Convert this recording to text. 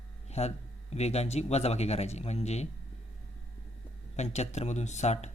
ह्या वेगांची वजाबाकी करायची, म्हणजे 75मधून 60.